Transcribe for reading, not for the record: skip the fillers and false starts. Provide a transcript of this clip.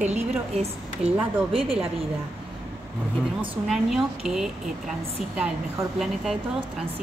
El libro es El lado B de la vida, porque tenemos un año que transita el mejor planeta de todos, transita.